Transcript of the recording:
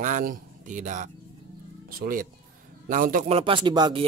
Tidak sulit. Nah, untuk melepas di bagian